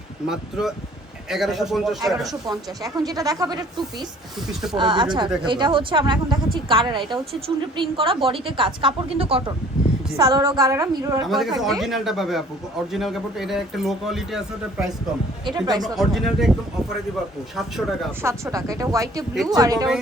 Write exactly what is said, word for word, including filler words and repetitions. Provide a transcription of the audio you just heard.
মাত্র এগারোশো পঞ্চাশ টাকা। এগারোশো পঞ্চাশ। এখন যেটা দেখাবো এটা two piece. Two পিসটা পরে ভিডিওতে দেখাবো। আচ্ছা, এটা হচ্ছে আমরা এখন দেখাচ্ছি গারারা। এটা হচ্ছে চুনরি প্রিন্ট করা, বডিতে কাজ, কাপড় কিন্তু কটন, সালোয়ার ও গারারা, মিরর আমাদের কাছে অরিজিনালটা পাবে আপু, অরিজিনাল কাপড়টা। এটা একটা লো কোয়ালিটি আছে, ওটা প্রাইস কম। কিন্তু আমরা এটা price কত? অরিজিনালটা একদম অফারে দিব আপু, সাতশো টাকা আপু। সাতশো টাকা। এটা হোয়াইটে ব্লু আর এটা। কমে।